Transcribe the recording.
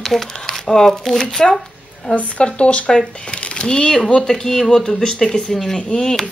Курица с картошкой. И вот такие вот бифштеки свинины. И